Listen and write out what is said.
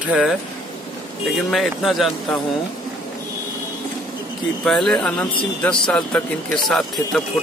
है, लेकिन मैं इतना जानता हूं कि पहले अनंत सिंह 10 साल तक इनके साथ थे, तब।